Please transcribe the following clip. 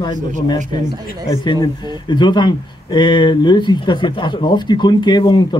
Dass wir mehr sind als hinten. Insofern löse ich das jetzt erstmal auf, die Kundgebung.